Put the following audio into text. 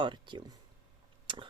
Жартів.